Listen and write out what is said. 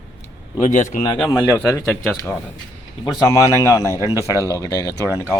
Loose చేసుకున్నాక మళ్ళీ ఒకసారి చెక్ చేసుకోవాలి. ఇప్పుడు సమానంగా ఉన్నాయి రెండు ఫెడల్లో ఒకటే చూడండి.